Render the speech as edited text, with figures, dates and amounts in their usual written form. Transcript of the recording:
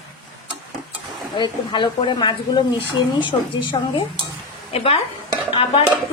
এবার একটু ভালো করে মাছগুলো মিশিয়ে নিই সবজির সঙ্গে। এবার আবার একটু।